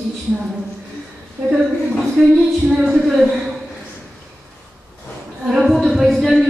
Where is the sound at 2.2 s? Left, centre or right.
Centre.